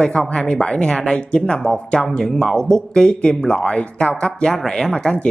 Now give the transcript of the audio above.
V027 này ha. Đây chính là một trong những mẫu bút ký kim loại cao cấp giá rẻ mà các anh chị.